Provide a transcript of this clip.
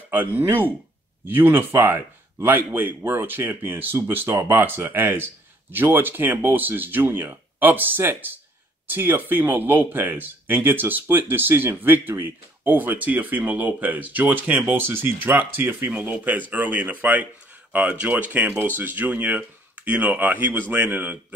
A new unified lightweight world champion superstar boxer as George Kambosos Jr. upsets Teofimo Lopez and gets a split decision victory over Teofimo Lopez. George Kambosos, he dropped Teofimo Lopez early in the fight. George Kambosos Jr., you know, he was landing